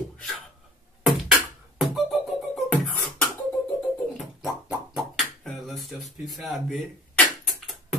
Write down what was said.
Let's just peace out, bitch.